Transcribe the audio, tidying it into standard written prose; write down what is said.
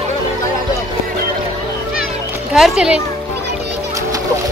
घर चले।